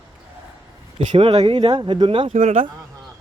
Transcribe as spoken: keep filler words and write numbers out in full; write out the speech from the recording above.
এই সীমানাটা কি না হেদুর না সীমানাটা?